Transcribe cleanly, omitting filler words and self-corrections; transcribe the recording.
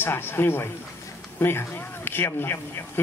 Sa ni guay. Mei hei khiamna.